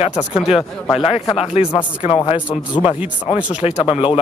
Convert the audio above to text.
Das könnt ihr bei Leica nachlesen, was es genau heißt. Und Summarit ist auch nicht so schlecht, aber im Lowlight.